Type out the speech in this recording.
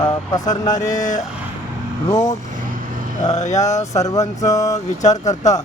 पसरणारे रोग या सर्वांचा विचार करता.